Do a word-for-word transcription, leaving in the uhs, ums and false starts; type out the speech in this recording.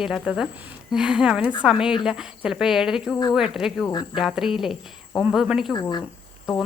ചെയ്യാത്തത്. അവന് സമയമില്ല. ചിലപ്പോൾ ഏഴരയ്ക്ക് പോവും, എട്ടരയ്ക്ക് പോവും, രാത്രിയിലേ ഒമ്പത് മണിക്ക് പോവും. തോന്നുന്ന.